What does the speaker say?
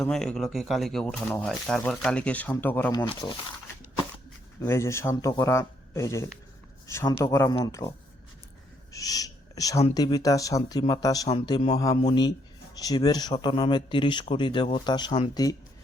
এগুলোকে কালীকে উঠানো হয়। তারপর কালীকে শান্ত করা মন্ত্র, এই যে শান্ত করা, এই যে শান্ত করা মন্ত্র। শান্তিপিতা শান্তিমাতা শান্তি মহামুনি, শিবের শতনামে 30 কোটি দেবতা শান্তি।